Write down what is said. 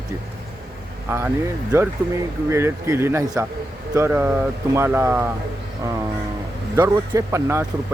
आणि जर तुम्ही वेळेत केली नाही सा तर तुम्हाला दररोजचे 50 रुपये.